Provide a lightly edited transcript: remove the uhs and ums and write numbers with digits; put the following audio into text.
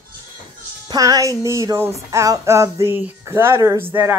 pine needles out of the gutters that I